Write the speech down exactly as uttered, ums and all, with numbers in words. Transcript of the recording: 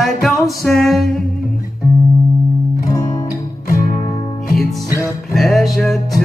I don't say. It's a pleasure to.